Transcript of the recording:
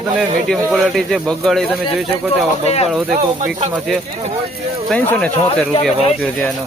તમે medium quality છે. બગાડી તમે જોઈ શકો છો. બગાડ હોતે કોઈક મિક્સમાં છે. 376 રૂપિયા ભાવ થયો છે એનો.